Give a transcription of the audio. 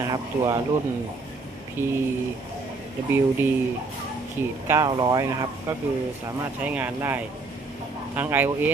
นะครับ ตัวรุ่น PWD-900 นะครับ ก็คือสามารถใช้งานได้ ทั้ง iOS